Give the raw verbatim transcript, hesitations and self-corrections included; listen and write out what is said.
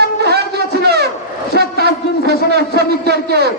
হয়ে গিয়েছিল। শেখ তাজদিন ফ্যাশনের শ্রমিকদেরকে।